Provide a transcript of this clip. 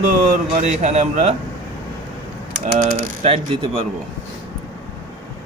সুন্দর করে এখানে আমরা টাইট দিতে পারবো।